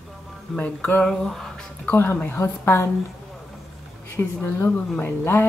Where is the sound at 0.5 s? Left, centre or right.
Left.